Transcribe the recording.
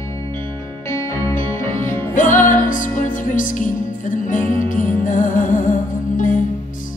What is worth risking for the making of amends?